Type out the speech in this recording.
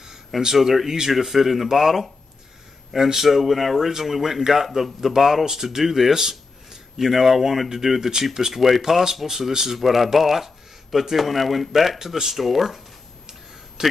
And so they're easier to fit in the bottle. And so when I originally went and got the bottles to do this, you know, I wanted to do it the cheapest way possible, so this is what I bought. But then when I went back to the store to